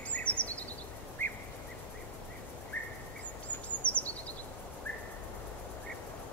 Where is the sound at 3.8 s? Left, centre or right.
Left.